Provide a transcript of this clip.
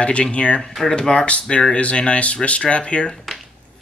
Packaging here. Right out of the box, there is a nice wrist strap here.